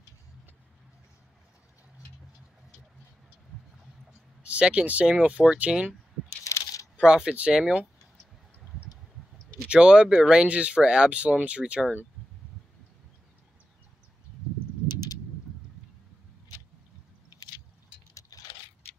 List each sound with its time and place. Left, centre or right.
4.4 s speech: right
6.4 s coin: left
7.0 s speech: centre
9.7 s speech: centre